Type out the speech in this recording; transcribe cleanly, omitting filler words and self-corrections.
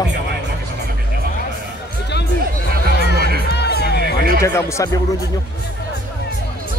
Mwami Ntege agusabye bulungi nnyo.